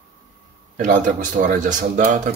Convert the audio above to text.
E l'altra a quest'ora è già saldata.